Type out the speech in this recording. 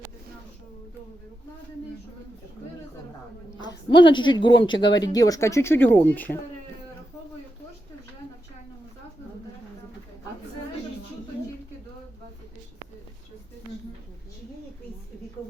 Нам, що договір укладений, що ви поступили, зараховані. Можно чуть-чуть громче говорить, девушка, чуть-чуть громче. Перераховує кошти вже навчальному закладу ДРТМП. А це суто тільки до 26. Чи є якийсь віковий